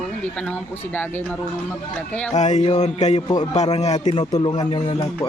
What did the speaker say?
Hindi pa naman po si Dagay marunong mag-vlog. Kaya Ayun, kayo po parang tinutulungan nyo na lang po.